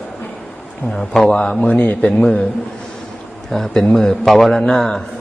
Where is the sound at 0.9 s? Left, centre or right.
Centre.